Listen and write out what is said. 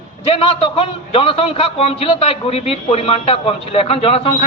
যে না, তখন জনসংখ্যা কম ছিল তাই গরিবের পরিমাণটা কম ছিল, এখন জনসংখ্যা।